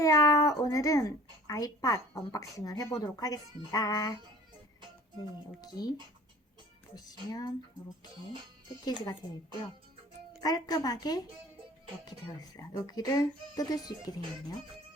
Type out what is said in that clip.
안녕하세요. 오늘은 아이팟 unboxing을 해보도록 하겠습니다. 네, 여기 보시면 이렇게 패키지가 되어 있고요. 깔끔하게 이렇게 되어 있어요. 여기를 뜯을 수 있게 되어 있네요.